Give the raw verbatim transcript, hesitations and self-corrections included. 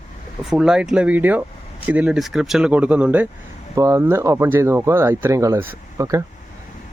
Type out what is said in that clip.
ഫുള്ളായിട്ടുള്ള video ഇതിൽ ഡിസ്ക്രിപ്ഷനിൽ കൊടുക്കുന്നുണ്ട്. അപ്പോൾ അന്ന് ഓപ്പൺ ചെയ്ത് നോക്കുക. ഇത്രയും കളേഴ്സ്. ഓക്കെ.